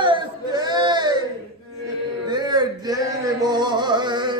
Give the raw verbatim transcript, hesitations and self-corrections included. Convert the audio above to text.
Birthday, dear Danny boy.